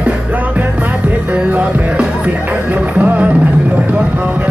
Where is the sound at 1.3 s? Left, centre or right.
Right.